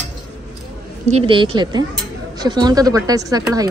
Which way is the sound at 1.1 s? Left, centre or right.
Centre.